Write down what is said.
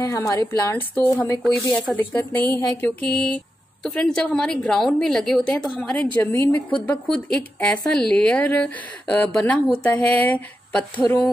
हमारे प्लांट्स, तो हमें कोई भी ऐसा दिक्कत नहीं है। क्योंकि तो फ्रेंड्स जब हमारे ग्राउंड में लगे होते हैं तो हमारे ज़मीन में खुद ब खुद एक ऐसा लेयर बना होता है पत्थरों।